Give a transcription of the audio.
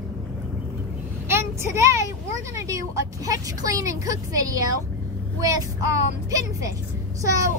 And today we're gonna do a catch, clean, and cook video with pinfish. So